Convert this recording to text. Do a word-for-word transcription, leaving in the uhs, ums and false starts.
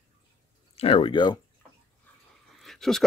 There we go. So it's got